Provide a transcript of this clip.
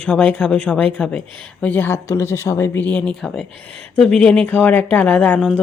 সবাই খাবে, সবাই খাবে, ওই যে হাত তুলেছে, সবাই বিরিয়ানি খাবে। তো বিরিয়ানি খাওয়ার একটা আলাদা আনন্দ।